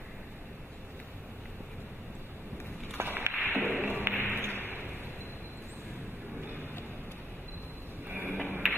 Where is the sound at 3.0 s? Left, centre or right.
Right.